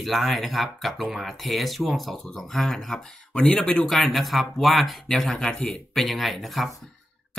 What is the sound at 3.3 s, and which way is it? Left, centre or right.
Speech, centre.